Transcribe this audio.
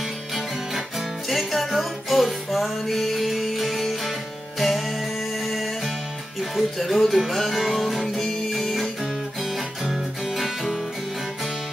Take a look, oh funny, yeah. You put a road run on me.